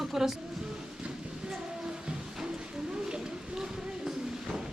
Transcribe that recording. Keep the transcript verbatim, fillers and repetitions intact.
Україні.